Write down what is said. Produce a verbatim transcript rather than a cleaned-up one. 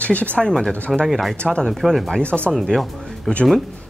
칠십 사이만 돼도 상당히 light하다는 표현을 많이 썼었는데요. 요즘은